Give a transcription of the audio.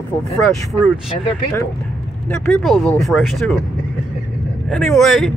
Fresh fruits. And their people. And their people are a little fresh too. Anyway,